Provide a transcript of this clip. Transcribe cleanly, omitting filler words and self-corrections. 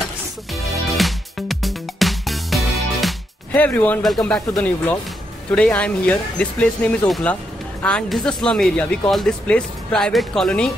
Hey everyone, welcome back to the new vlog. Today I am here. This place name is Okhla and this is a slum area. We call this place private colony.